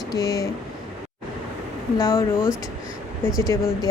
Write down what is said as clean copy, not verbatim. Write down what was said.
আজকে লাউ roast vegetable দিয়ে।